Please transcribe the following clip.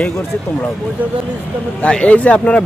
করছি, তোমরাও দিও। তা এই যে আপনারা।